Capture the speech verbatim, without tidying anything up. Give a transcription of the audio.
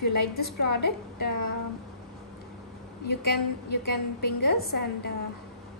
You like this product, uh, you can you can ping us and uh,